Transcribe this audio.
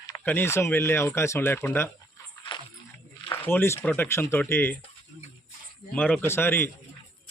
కనీసం వెళ్ళే అవకాశం లేకుండా పోలీస్ ప్రొటెక్షన్ తోటి మరొకసారి.